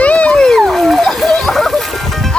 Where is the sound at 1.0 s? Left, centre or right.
Centre.